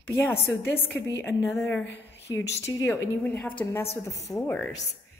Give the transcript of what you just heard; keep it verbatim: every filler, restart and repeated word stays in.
But yeah, so this could be another huge studio and you wouldn't have to mess with the floors.